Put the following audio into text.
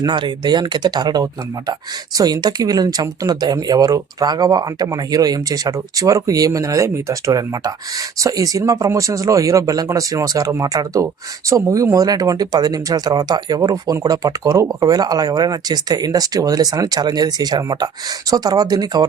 చిన్నారి దయ్యానికి అయితే టార్గెట్ అవుతుంది అనమాట. సో ఇంతకీ వీళ్ళని చంపుతున్న దయ్యం ఎవరు, రాఘవ అంటే మన హీరో ఏం చేశాడు, చివరకు ఏమైంది అనేదే మిగతా స్టోరీ అనమాట. సో ఈ సినిమా ప్రమోషన్స్ లో హీరో బెల్లంకొండ శ్రీనివాస్ గారు మాట్లాడుతూ, సో మూవీ మొదలైనటువంటి 10 నిమిషాల తర్వాత ఎవరు ఫోన్ కూడా పట్టుకోరు, ఒకవేళ అలా ఎవరైనా చేస్తే ఇండస్ట్రీ వదిలేసానని ఛాలెంజ్ అయితే చేశారనమాట. సో తర్వాత దీన్ని కవర్